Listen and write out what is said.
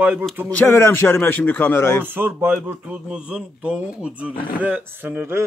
Bayburt'umuzun Çevir hemşerime şimdi kamerayı. Orsor Bayburt'umuzun doğu ucu Rize sınırı.